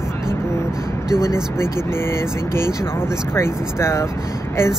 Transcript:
People doing this wickedness, engaging in all this crazy stuff. And